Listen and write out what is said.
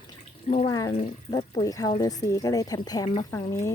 เมื่อวานรถปุ๋ยเขาฤาษีก็เลยแถมๆมาฝั่งนี้